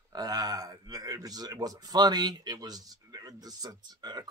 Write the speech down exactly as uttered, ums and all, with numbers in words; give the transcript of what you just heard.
Uh, it, was, it wasn't funny. It was, it was a, a